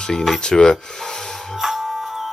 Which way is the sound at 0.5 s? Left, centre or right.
Centre.